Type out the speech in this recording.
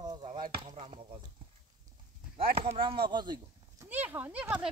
وقت خم رم مغازه. وقت خم رم مغازه. نیخوام، نیخوام.